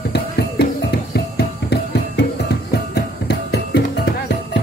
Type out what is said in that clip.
(no speech)